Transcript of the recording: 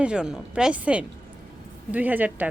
জন্য price same 2000 টাকা।